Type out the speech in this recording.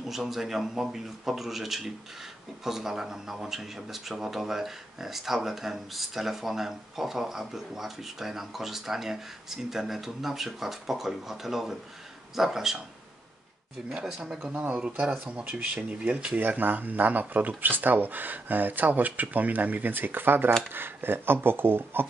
Urządzeniom mobilnym w podróży, czyli pozwala nam na łączenie się bezprzewodowe z tabletem, z telefonem, po to, aby ułatwić tutaj nam korzystanie z internetu, na przykład w pokoju hotelowym. Zapraszam. Wymiary samego nanoroutera są oczywiście niewielkie, jak na nanoprodukt przystało. Całość przypomina mniej więcej kwadrat o boku około.